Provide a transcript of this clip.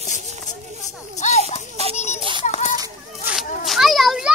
Ayaw.